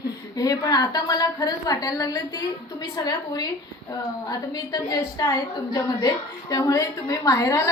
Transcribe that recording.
हे पण आता मला खरंच वाटायला लागलं की तुम्ही सगळ्या पोरी, आता मी तर ज्येष्ठ आहेत तुमच्यामध्ये, त्यामुळे तुम्ही माहेराला.